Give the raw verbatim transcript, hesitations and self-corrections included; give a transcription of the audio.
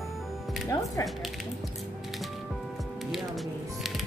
No, it's the right direction. Yummies.